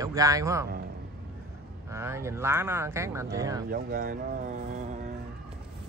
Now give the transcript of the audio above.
Dẻo gai phải không? À, nhìn lá nó khác nè anh chị ha. Dẻo gai nó.